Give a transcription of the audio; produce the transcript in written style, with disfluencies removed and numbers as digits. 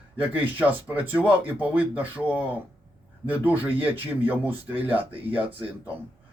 Якийсь час працював, і повидно, що не дуже є чим йому стріляти гіацинтом.